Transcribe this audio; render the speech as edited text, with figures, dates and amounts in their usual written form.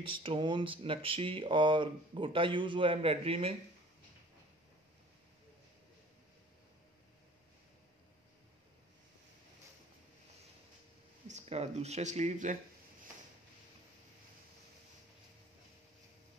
Stones, नक्शी और गोटा use हुआ है एम्ब्रॉयडरी में। इसका दूसरे स्लीव्स है।